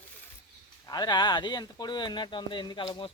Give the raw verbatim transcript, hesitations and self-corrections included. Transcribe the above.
కాదురా, అది ఎంత పొడవు ఉన్నట్టు ఉంది, ఎందుకు అలా మోసు?